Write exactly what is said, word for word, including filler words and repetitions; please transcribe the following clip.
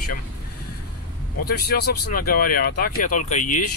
Вот и все, собственно говоря. А так я только езжу.